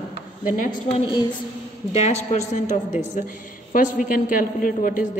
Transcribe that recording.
The next one is dash percent of this. First we can calculate what is.